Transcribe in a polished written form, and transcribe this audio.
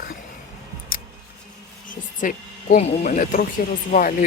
Щось цей ком у мене трохи розвалює.